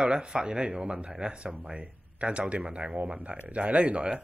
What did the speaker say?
後咧發現咧，原來個問題咧就唔係間酒店問題，係我問題，就係咧原來咧。